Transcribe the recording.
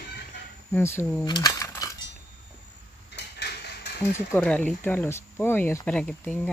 En su corralito a los pollos para que tengan.